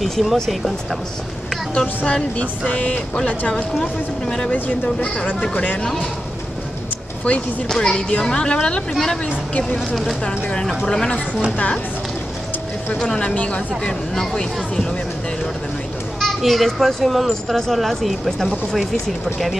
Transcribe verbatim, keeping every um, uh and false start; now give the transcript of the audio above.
Hicimos y ahí contestamos. Torsal dice: hola chavas, ¿cómo fue su primera vez yendo a un restaurante coreano? Fue difícil por el idioma. La verdad, la primera vez que fuimos a un restaurante coreano, por lo menos juntas, fue con un amigo, así que no fue difícil, obviamente él ordenó y todo. Y después fuimos nosotras solas y pues tampoco fue difícil porque había